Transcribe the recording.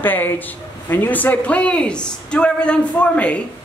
Page and you say, please do everything for me.